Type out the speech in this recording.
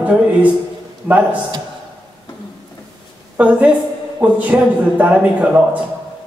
Is minus. But this would change the dynamic a lot.